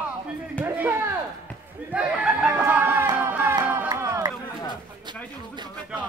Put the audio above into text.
야, 이제 웃음 뺐다.